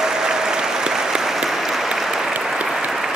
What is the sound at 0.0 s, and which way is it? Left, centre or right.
Applause, centre.